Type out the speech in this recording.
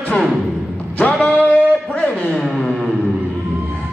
2, Jonna Brady.